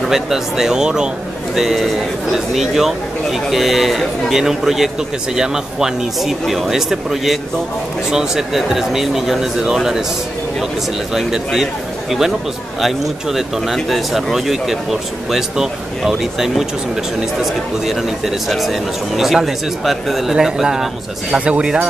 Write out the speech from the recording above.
Vetas de oro de Fresnillo y que viene un proyecto que se llama Juanicipio. Este proyecto son cerca de 3,000 millones de dólares lo que se les va a invertir. Y bueno, pues hay mucho detonante de desarrollo y que por supuesto ahorita hay muchos inversionistas que pudieran interesarse en nuestro municipio. Esa es parte de la etapa que vamos a hacer. La seguridad.